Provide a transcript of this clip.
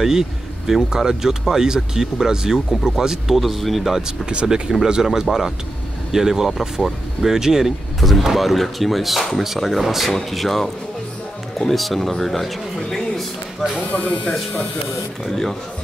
Aí veio um cara de outro país aqui pro Brasil, comprou quase todas as unidades, porque sabia que aqui no Brasil era mais barato. E aí levou lá pra fora. Ganhou dinheiro, hein? Fazer muito barulho aqui, mas começaram a gravação aqui já, ó. Começando, na verdade. Foi bem isso. Vai, vamos fazer um teste com a câmera. Ali, ó.